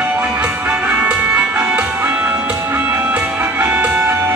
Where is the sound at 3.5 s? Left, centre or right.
Right.